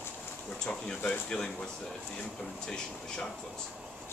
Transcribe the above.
We're talking about dealing with the implementation of the Shackleys.